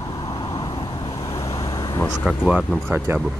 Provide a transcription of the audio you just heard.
Может, как ватным хотя бы.